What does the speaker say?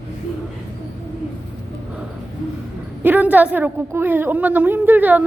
이런 자세로 꾹꾹 해서 엄마 너무 힘들지 않아?